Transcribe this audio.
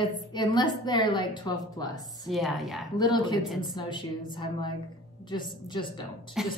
Unless they're like 12 plus. Yeah. Little kids in snowshoes, I'm like, just don't. Just